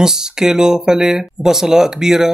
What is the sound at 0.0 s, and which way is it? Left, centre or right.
Speech, centre.